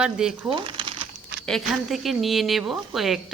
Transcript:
আর দেখো, এখান থেকে নিয়ে নেব কয়েকটা।